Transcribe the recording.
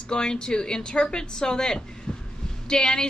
Going to interpret so that Danny.